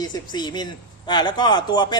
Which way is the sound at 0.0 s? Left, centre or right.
Centre.